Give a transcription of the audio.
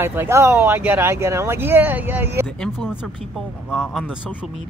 It's like, oh, I get it, I get it. I'm like, yeah. The influencer people on the social media.